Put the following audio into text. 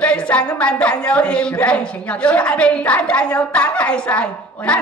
對神嘅問題有謙卑，要單單有打開晒。